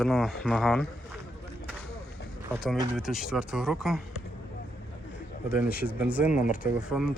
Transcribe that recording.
Renault Megane. Автомобіль 2004 року. 1,6 бензин, номер телефону.